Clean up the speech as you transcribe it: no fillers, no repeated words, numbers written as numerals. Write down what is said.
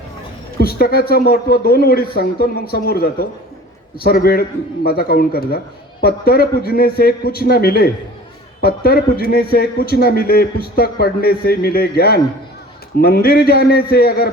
पुस्तकाचं महत्व दोन ओळीत सांगतो आणि मग समोर जातो. सर, वेळ माझा काउंट कर जा. पत्थर पूजने से कुछ न मिले, पत्थर पूजने से कुछ न मिले, पुस्तक पढ़ने से मिले ज्ञान. मंदिर जाने से अगर.